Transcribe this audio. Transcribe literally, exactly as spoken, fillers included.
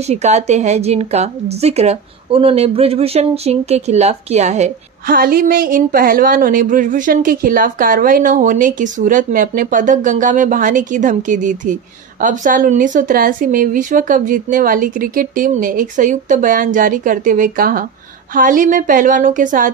शिकायतें हैं जिनका जिक्र उन्होंने बृजभूषण सिंह के खिलाफ किया है। हाल ही में इन पहलवानों ने बृजभूषण के खिलाफ कार्रवाई न होने की सूरत में अपने पदक गंगा में बहाने की धमकी दी थी। अब साल उन्नीस सौ तिरासी में विश्व कप जीतने वाली क्रिकेट टीम ने एक संयुक्त बयान जारी करते हुए कहा, हाल ही में पहलवानों के साथ।